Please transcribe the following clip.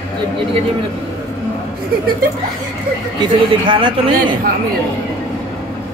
ये में रख लीजिए। किसी को दिखाना तो नहीं है? हाँ, मिलेगा।